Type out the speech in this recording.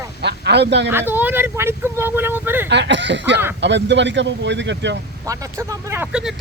അതെന്താ അങ്ങനെ? അത് ഓനൊരു പണിക്കും പോകൂല മൂപ്പര്. അപ്പൊ എന്ത് പണിക്കപ്പോ പോയത് കെട്ടിയോ? പടച്ച തമ്പുരാ ഒക്കെ.